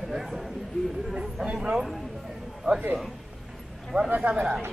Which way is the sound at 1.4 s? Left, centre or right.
Right.